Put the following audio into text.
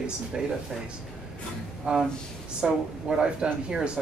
Phase and beta phase. So what I've done here is